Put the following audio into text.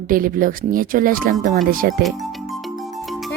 Daily blogs নিয়ে চলে আসলাম তোমাদের সাথে।